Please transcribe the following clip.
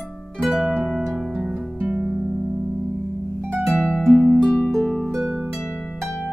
(no speech)